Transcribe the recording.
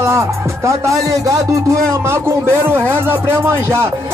Tá ligado, tu é macumbeiro, reza pra manjar.